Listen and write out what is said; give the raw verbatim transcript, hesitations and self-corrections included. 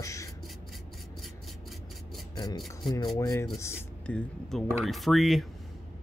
And clean away this the, the worry free.